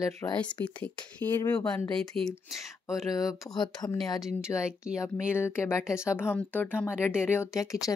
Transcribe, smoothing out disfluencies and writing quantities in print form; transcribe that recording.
Rice भी थे, खीर भी बन रही थी और बहुत हमने आज इंजॉय किया। मिल के बैठे सब। हम तो हमारे डेरे होते हैं किचन।